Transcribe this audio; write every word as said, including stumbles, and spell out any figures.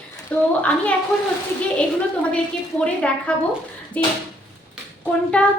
তো আমি এখন হচ্ছে গিয়ে এগুলো তোমাদেরকে পরে দেখাবো যে কোনটা।